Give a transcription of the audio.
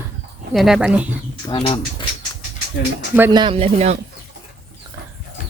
เดี๋ยวได้บัดนี้ ว่าน้ำ เบิดน้ำเลยพี่น้อง